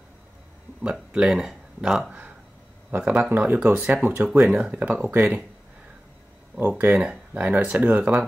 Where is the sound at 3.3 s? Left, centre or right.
Right.